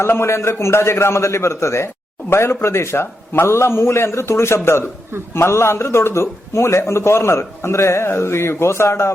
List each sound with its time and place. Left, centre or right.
0.0 s a man's voice: left